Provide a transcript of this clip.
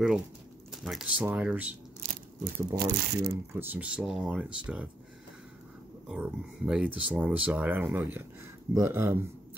Little like sliders with the barbecue and put some slaw on it and stuff. Or may eat the slaw on the side. I don't know yet. But